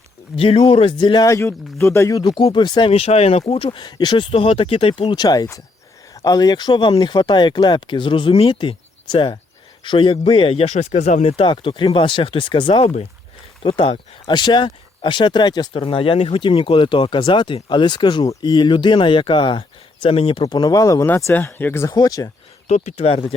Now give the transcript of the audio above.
Ділю, розділяю, додаю докупи, все мішаю на кучу, і щось з того таки та й виходить. Але якщо вам не вистачає клепки зрозуміти це, що якби я щось сказав не так, то крім вас ще хтось сказав би, то так. А ще третя сторона, я не хотів ніколи того казати, але скажу, і людина, яка це мені пропонувала, вона це як захоче, то підтвердить.